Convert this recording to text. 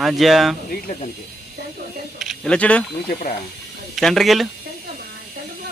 ఆద్య, ఇలా చూడు. నువ్వు చెప్పురా. సెంటర్కి వెళ్ళు.